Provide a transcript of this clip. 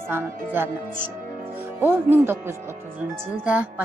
İnsanın üzərinə düşüb. O 1930-cu ildə.